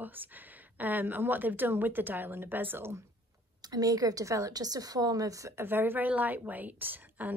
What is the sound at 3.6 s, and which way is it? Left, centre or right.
A woman's voice, right.